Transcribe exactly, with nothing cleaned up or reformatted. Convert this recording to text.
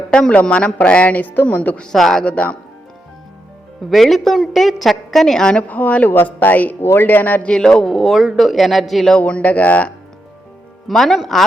గొట్టంలో మనం ప్రయాణిస్తూ ముందుకు సాగుదాం. వెళుతుంటే చక్కని అనుభవాలు వస్తాయి. ఓల్డ్ ఎనర్జీలో ఓల్డ్ ఎనర్జీలో ఉండగా మనం.